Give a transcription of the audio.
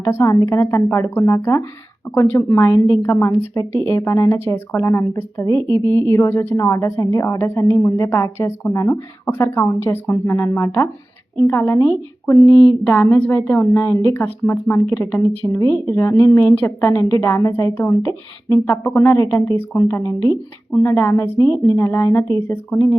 So అందుకనే తను పడుకున్నాక కొంచెం మైండ్ ఇంకా మనసు పెట్టి ఏ పనైనా చేసుకోవాలని అనిపిస్తుంది. ఇవి ఈరోజు వచ్చిన ఆర్డర్స్ అండి. ఆర్డర్స్ అన్నీ ముందే ప్యాక్ చేసుకున్నాను, ఒకసారి కౌంట్ చేసుకుంటున్నాను అనమాట. ఇంకా అలానే కొన్ని డ్యామేజ్ అయితే ఉన్నాయండి, కస్టమర్స్ మనకి రిటర్న్ ఇచ్చినవి. నేను మెయిన్ చెప్తానండి, డ్యామేజ్ అయితే ఉంటే నేను తప్పకుండా రిటర్న్ తీసుకుంటానండి. ఉన్న డ్యామేజ్ని నేను ఎలా అయినా తీసేసుకుని.